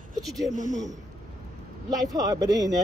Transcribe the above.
What you did, my mama? Life hard, but it ain't that.